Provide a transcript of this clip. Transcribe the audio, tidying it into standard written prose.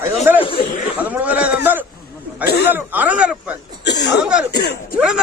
500, 13,500, 500, 600 రూపాయలు, 600, 700.